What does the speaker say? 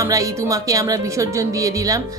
আমরা ইতুমাকে আমরা বিসর্জন দিয়ে দিলাম।